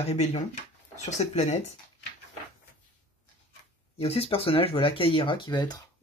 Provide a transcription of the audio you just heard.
Rébellion sur cette planète. Il y a aussi ce personnage, voilà, Kaira, qui va être